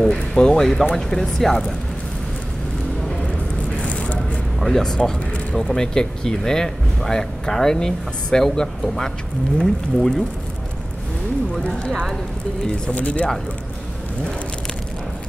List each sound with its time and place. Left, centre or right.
0.2 s speech: centre
3.8 s a sound: left
4.6 s speech: centre
12.9 s speech: left